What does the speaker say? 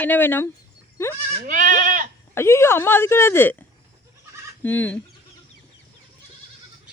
என்ன வேணும்? ஐயோ அம்மா, அது கிடையாது. ம்.